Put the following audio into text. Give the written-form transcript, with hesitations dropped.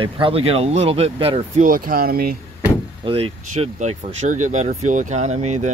They probably get a little bit better fuel economy. Well, they should like for sure get better fuel economy